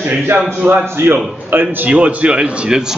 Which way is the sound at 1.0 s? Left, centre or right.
Right.